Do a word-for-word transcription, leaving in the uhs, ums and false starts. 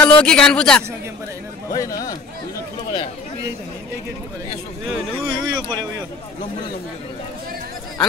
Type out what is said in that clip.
लोकी खान पूजा। होइन, ठुलो। उयो पर्यो, उयो। लम्बो लम्बो।